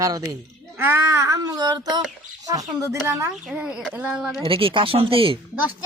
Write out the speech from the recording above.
আম্মু তো পছন্দ দিলা না। এটা কি কাসন্তি?